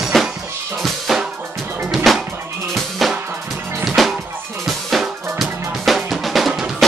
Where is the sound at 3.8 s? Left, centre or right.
Centre.